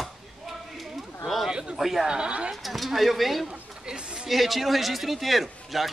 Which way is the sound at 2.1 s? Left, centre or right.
Right.